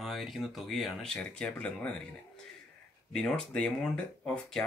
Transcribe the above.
സമാഹരിക്കുന്ന തുകയാണ് share capital എന്ന് പറയുന്നിരിക്കുന്നത്. Denotes the amount of.